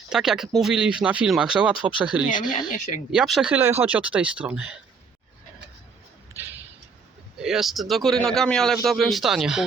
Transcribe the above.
Tak jak mówili na filmach, że łatwo przechylić. Nie, ja nie sięgnę. Ja przechylę choć od tej strony. Jest do góry nogami, ale w dobrym stanie.